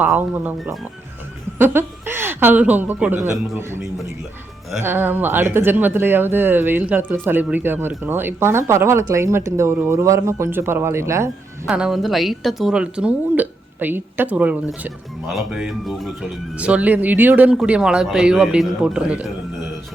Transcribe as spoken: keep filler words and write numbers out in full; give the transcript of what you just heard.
பாவம் பண்ணவங்களாமா. அது ரொம்ப கொடுமை. இந்த ஜென்மத்தில் புண்ணியம் பண்ணிக்கல. ஆமா, அடுத்த ஜென்மத்திலேயாவது வெயில் காலத்துல சளி பிடிக்காம இருக்கணும். இப்போ ஆனால் பரவாயில்ல, கிளைமேட் இந்த ஒரு ஒரு வாரமா கொஞ்சம் பரவாயில்ல. ஆனால் வந்து லைட்டாக தூறல், துணூண்டு லைட்டாக தூறல் வந்துச்சு. மழை பெய்யும் கூகுள் சொல்லியிருந்தது. சொல்லி இடியுடன் கூடிய மழை பெய்யும் அப்படின்னு போட்டிருந்தது. லைட்டா ரெண்டு.